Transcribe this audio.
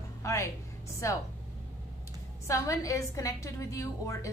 All right, so someone is connected with you or